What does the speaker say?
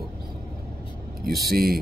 You see,